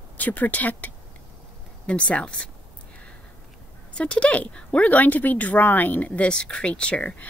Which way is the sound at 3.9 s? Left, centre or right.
Left.